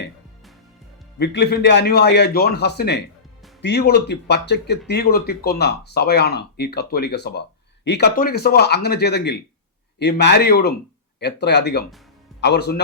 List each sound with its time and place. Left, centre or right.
1.2 s speech: left